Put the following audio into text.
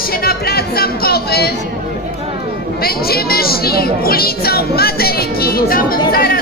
Się na plac Zamkowy. Będziemy szli ulicą Matejki, tam zaraz.